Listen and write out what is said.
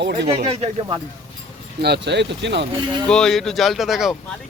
এই যে মালিক। আচ্ছা, এই তো চেনা। কই একটু জালটা দেখাও।